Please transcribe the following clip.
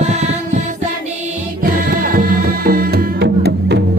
ᱵᱟᱝ ᱥᱟᱰᱮ ᱠᱟᱱ᱾